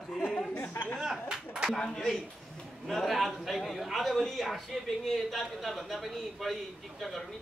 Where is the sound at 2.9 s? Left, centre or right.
Centre.